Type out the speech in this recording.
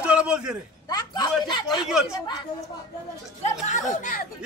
ଜଳ ମଧ୍ୟରେ ମୁଁ ଏଠି ପଡ଼ିକି ଅଛି।